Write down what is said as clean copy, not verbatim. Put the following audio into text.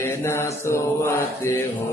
Etena suvatthi